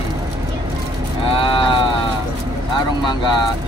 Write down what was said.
Nah, sarung mangga.